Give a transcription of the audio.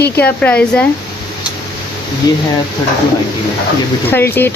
क्या प्राइस है? ये है 3290 में, ये भी 32।